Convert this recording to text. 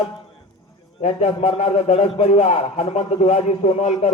यांच्या स्मरणार्थ दडस परिवार, हनुमंत धुळाजी सोनवलकर.